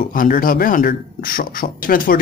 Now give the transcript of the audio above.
100 হবে, 100 ম্যাথ।